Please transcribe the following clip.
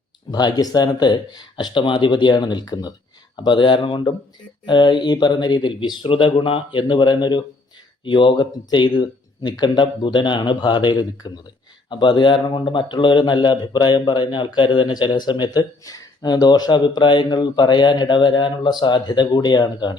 ഭാഗ്യസ്ഥാനത്ത് അഷ്ടമാധിപതിയാണ് നിൽക്കുന്നത്. അപ്പോൾ അത് കാരണം കൊണ്ടും ഈ പറയുന്ന രീതിയിൽ വിശ്രുത ഗുണ എന്ന് പറയുന്നൊരു യോഗ ചെയ്ത് നിൽക്കേണ്ട ബുധനാണ് ബാധയിൽ നിൽക്കുന്നത്. അപ്പോൾ അത് കാരണം കൊണ്ട് മറ്റുള്ളവർ നല്ല അഭിപ്രായം പറയുന്ന ആൾക്കാർ തന്നെ ചില സമയത്ത് ദോഷാഭിപ്രായങ്ങൾ പറയാൻ ഇടവരാനുള്ള സാധ്യത കൂടിയാണ് കാണിക്കുന്നത്.